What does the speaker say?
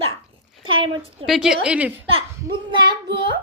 Bak. Termometre bu. Peki Elif. Bak bunlar bu.